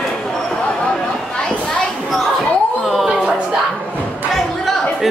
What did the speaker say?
Oh, I touched that. I lit up.